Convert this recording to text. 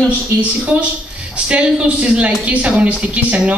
Ήσυχος, στέλεχος της Λαϊκής Αγωνιστικής Ενώσεως.